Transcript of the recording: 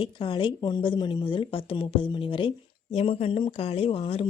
காலை 9 மணி முதல் 10:30 மணி வரை. யமகண்டம் காலை 6.